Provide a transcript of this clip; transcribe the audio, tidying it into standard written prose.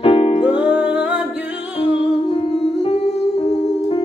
Love you.